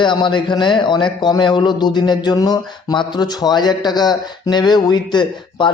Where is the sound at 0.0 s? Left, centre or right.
Centre.